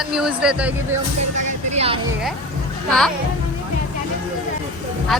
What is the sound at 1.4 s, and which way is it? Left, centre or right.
Speech, centre.